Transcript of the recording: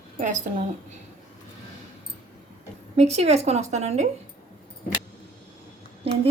వేస్తున్నాను. మిక్సీ వేసుకొని వస్తానండి. నేను.